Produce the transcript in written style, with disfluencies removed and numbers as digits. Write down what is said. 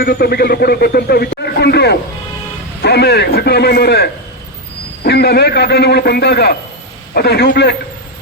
ಇದು ತಮಗೆಲ್ಲರೂ ಕೂಡ ಗೊತ್ತಂತ ವಿಚಾರಕೊಂಡ್ರು. ಸ್ವಾಮಿ ಸಿದ್ದರಾಮಯ್ಯನವರೇ, ಹಿಂದೆ ಅನೇಕ ಹಗರಣಗಳು ಬಂದಾಗ ಅದು ಹ್ಯೂಬ್ಲೆಟ್.